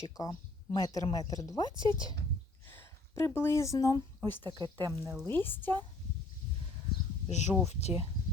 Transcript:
Метр, метр 20 приблизно. Ось таке темне листя, жовті.